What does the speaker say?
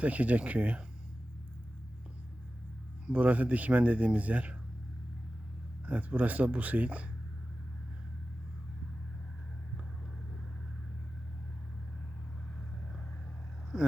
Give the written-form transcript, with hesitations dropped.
Tekecek köyü. Burası Dikmen dediğimiz yer. Evet, burası da Buseyit.